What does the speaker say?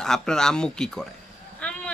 আপনার আম্মু কি করে? আম্মু।